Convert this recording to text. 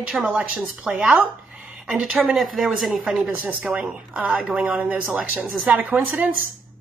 Midterm elections play out and determine if there was any funny business going on in those elections. Is that a coincidence?